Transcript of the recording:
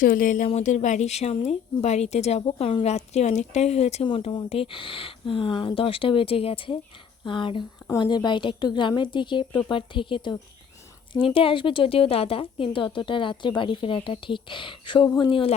চলে এলাম ওদের বাড়ির সামনে। বাড়িতে যাব, কারণ রাত্রি অনেকটাই হয়েছে, মোটামুটি 10টা বেজে গেছে। আর আমাদের বাড়িটা একটু গ্রামের দিকে প্রপার থেকে, তো নিতে আসবে যদিও দাদা, কিন্তু অতটা রাত্রে বাড়ি ফেরাটা ঠিক শোভনীয়।